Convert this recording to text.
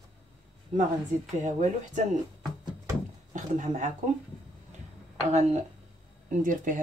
ما غنزيد فيها والو حتى نخدمها معاكم. غندير فيها.